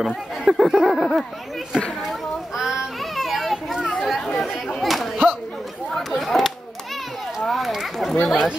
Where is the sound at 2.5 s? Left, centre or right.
Centre.